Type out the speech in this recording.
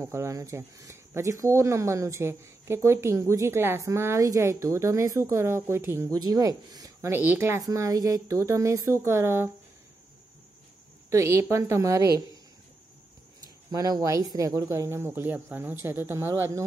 મોકલવાનું છે. પછી 4 નંબરનું છે કે કોઈ ટીંગુજી ક્લાસમાં આવી જાય તો તમે શું કરો? કોઈ ઠીંગુજી હોય અને એ ક્લાસમાં આવી જાય તો તમે શું કરો? તો એ પણ તમારે મને વોઇસ રેકોર્ડ કરીને મોકલી આપવાનો છે. તો તમારું આજનું